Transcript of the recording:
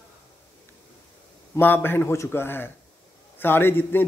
माँ बहन हो चुका है। सारे जितने।